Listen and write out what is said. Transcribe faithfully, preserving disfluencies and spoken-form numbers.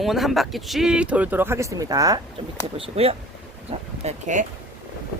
공원 한 바퀴 쭉 돌도록 하겠습니다. 좀 밑에 보시고요. 자, 이렇게.